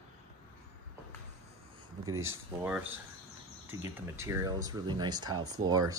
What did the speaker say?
Look at these floors to get the materials, really nice tile floors.